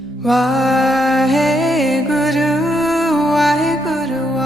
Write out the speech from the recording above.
Waheguru, Waheguru.